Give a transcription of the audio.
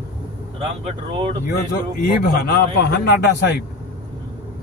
Ramgarh road. यो जो ईब है ना, आप है नाडा साहिब।